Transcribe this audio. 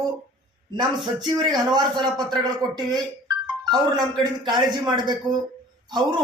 ನಮ್ಮ ಸಚಿವರಿಗೆ ಹಲವಾರು ಸಲ ಪತ್ರಗಳು ಕೊಟ್ಟಿವಿ. ಅವರು ನಮ್ಮ ಕಡೆಯಿಂದ ಕಾಳಜಿ ಮಾಡಬೇಕು. ಅವರು.